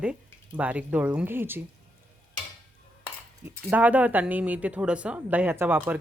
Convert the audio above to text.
बारीक दळून घ्यायची. डाळ दळताना मी ते थोडंसं दह्याचा वापर.